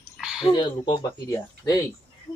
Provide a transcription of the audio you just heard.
এতিয়া লোকক বাকী দিয়া দেই।